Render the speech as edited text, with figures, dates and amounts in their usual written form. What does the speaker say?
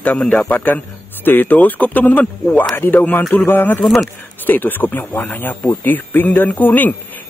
Kita mendapatkan stetoskop teman-teman. Wah, mantul banget teman-teman. Stetoskopnya warnanya putih, pink, dan kuning.